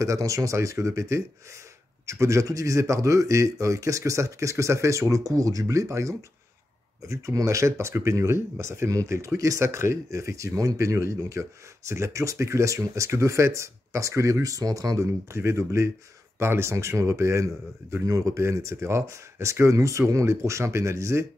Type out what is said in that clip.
Faites attention, ça risque de péter. Tu peux déjà tout diviser par deux. Et qu'est-ce que ça fait sur le cours du blé, par exemple? Bah, vu que tout le monde achète parce que pénurie, bah, ça fait monter le truc et ça crée effectivement une pénurie. Donc c'est de la pure spéculation. Est-ce que de fait, parce que les Russes sont en train de nous priver de blé par les sanctions européennes, de l'Union européenne, etc., est-ce que nous serons les prochains pénalisés?